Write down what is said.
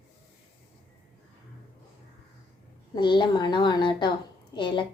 നല്ല മണമാണ് കേട്ടോ.